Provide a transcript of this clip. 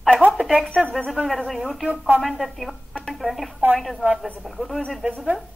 I hope the text is visible. There is a YouTube comment that even 20 point is not visible. Guru, is it visible?